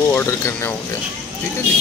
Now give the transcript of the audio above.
वो ऑर्डर करने होंगे, ठीक है जी।